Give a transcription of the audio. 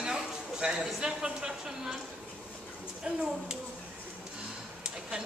Is there contraction, ma'am? No. I can't.